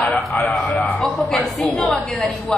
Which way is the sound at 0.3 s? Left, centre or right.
Centre.